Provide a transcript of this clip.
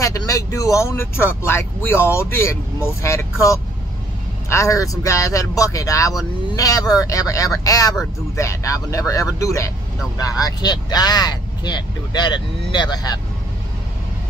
Had to make do on the truck like we all did. Most had a cup. I heard some guys had a bucket. I will never, ever, ever, ever do that. I will never, ever do that. No, I can't do that. It never happened.